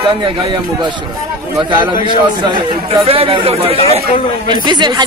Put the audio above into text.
الثانية جاية مباشرة، ما تعلميش أصلا الثالثة جاية مباشرة. الفيزياء.